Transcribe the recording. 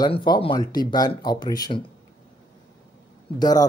For multi-band operation. There are